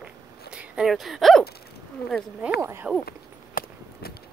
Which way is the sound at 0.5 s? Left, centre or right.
Centre.